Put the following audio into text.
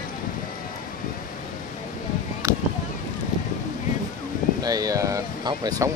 Đây ốc này sống.